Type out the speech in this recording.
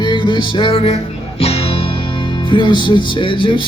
Nigdy się nie. Proszę cię, dziewczyno.